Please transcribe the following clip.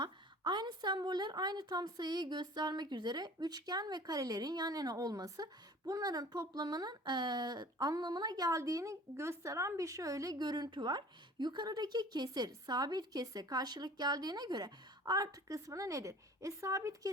Aynı semboller aynı tam sayıyı göstermek üzere üçgen ve karelerin yan yana olması bunların toplamının anlamına geldiğini gösteren bir şöyle görüntü var. Yukarıdaki kesir sabit kesire karşılık geldiğine göre artı kısmına nedir? Sabit kesir.